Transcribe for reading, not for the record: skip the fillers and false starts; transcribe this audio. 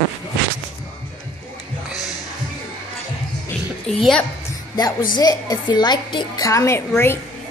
Yep, that was it. If you liked it, comment, rate.